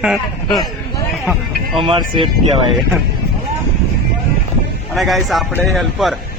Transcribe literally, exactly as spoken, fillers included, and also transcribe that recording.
અમાર શેઠ કહેવાય. અને ગાઈસ, આપણે હેલ્પર.